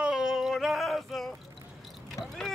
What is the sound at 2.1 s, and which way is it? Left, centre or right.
Vehicle, centre.